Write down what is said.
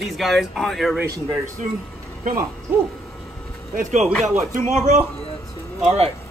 These guys on aeration very soon. Come on. Woo. Let's go. We got what, two more, bro? Yeah, two more. All right.